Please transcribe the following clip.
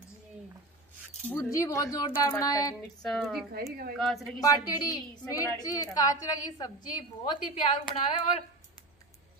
भुज्जी बहुत जोरदार बनाए, बाटेड़ी मिर्च काचरा की सब्जी बहुत ही प्यार बनावे। और।